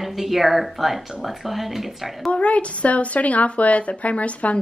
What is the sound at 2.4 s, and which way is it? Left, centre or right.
Speech, left.